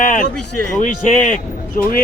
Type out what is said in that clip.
2400. 24 1, 24.